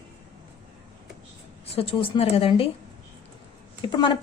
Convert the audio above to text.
So చూస్తున్నారు కదండి, ఇప్పుడు మనం.